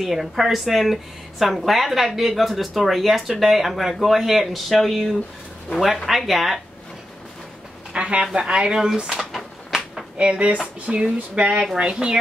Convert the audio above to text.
It in person. So I'm glad that I did go to the store yesterday. I'm going to go ahead and show you what I got. I have the items in this huge bag right here.